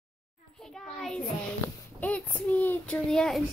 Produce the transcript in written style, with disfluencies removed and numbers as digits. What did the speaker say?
Hey guys, it's me, Julia, and